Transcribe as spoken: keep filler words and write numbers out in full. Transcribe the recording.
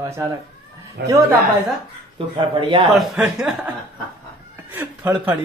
अचानक क्यों होता है ऐसा? तू फड़फड़िया। फड़फड़िया। फड़फड़ी।